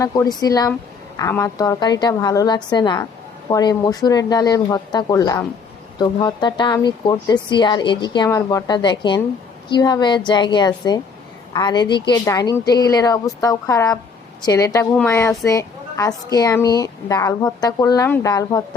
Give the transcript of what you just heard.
করেছিলাম, আমার তরকারিটা ভালো লাগছে না, পরে মসুরের ডালের ভর্তা করলাম। তো ভর্তাটা আমি করতেছি, আর এদিকে আমার বরটা দেখেন কিভাবে জায়গায় আছে। আর এদিকে ডাইনিং টেবিলের অবস্থাও খারাপ, ছেলেটা ঘুমায় আছে। আজকে আমি ডাল ভর্তা করলাম, ডাল ভর্তা।